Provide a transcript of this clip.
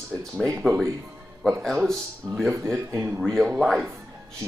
It's make-believe, but Alice lived it in real life. She